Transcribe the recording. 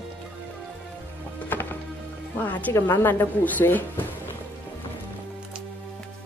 哇，这个满满的骨髓。